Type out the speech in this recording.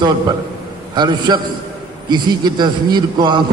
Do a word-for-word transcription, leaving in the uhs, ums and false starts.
तौर पर हर शख्स किसी की तस्वीर को आंखों।